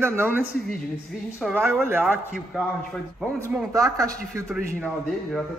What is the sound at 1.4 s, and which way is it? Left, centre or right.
A man's voice, centre.